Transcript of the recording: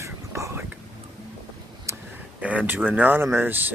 Republic. And to Anonymous.